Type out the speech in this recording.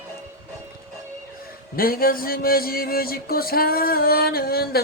내 가슴에 집을 짓고 사는.